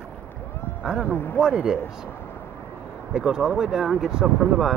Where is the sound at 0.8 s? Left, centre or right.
Centre.